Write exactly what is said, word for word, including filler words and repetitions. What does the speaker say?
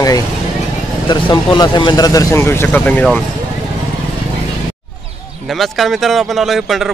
आहे. तर संपूर्ण असं मंदिरात दर्शन घेऊ शकता तुम्ही जाऊन. नमस्कार मित्रांनो, आपण आलो आहे पंढरपूर.